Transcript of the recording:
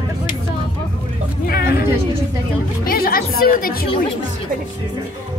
Такой запах. А ну, девочки, чуть тарелки. Я же отсюда чую.